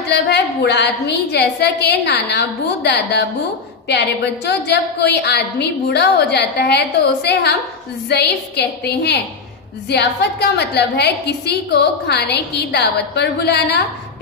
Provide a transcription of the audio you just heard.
मतलब है बूढ़ा आदमी, जैसा कि नाना अब्बू, दादा अब्बू। प्यारे बच्चों, जब कोई आदमी बूढ़ा हो जाता है तो उसे हम ज़ईफ़ कहते हैं। ज़ियाफ़त का मतलब है किसी को खाने की दावत पर बुलाना।